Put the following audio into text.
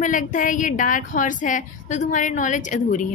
लगता है ये डार्क हॉर्स है तो तुम्हारी नॉलेज अधूरी है।